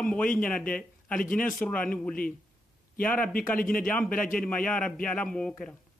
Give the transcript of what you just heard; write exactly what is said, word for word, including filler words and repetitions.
Mɔgɔ y'i ɲɛna dɛ, alijinɛ sɔrɔla ni wuli. Ya Rabbi, k'alijinɛ di an bɛɛ lajɛlen ma. Ya Rabbi, Ala mɔgɔ kɛra.